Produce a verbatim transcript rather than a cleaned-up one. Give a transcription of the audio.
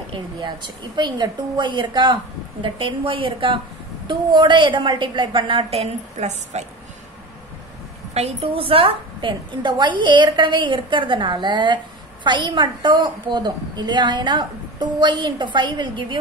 எழுதியாச்சு. இப்போ இங்கே டூ ஒய் இருக்கா? இங்கே டென் ஒய் இருக்கா? டூவோட எதை மல்டிப்ளை பண்ணால் ten? Plus five. Five twos are ten. இந்த ஒய் ஏற்கனவே இருக்கிறதுனால ஃபைவ் மட்டும் போதும் இல்லையா? ஏன்னா two y into five will give you.